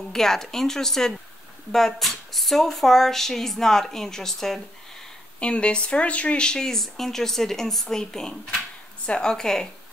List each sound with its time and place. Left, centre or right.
0.1 s speech: centre
5.4 s speech: left
6.4 s speech: centre